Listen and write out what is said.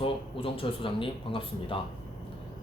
오종철 소장님 반갑습니다.